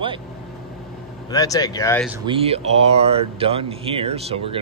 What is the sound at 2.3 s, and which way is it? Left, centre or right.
Speech, right.